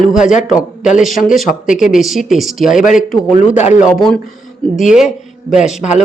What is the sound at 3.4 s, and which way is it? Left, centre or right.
Speech, left.